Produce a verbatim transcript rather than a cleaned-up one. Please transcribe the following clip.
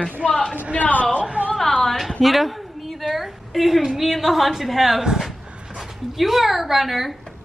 Well, no, hold on. You don't. Neither. Me in the haunted house. You are a runner.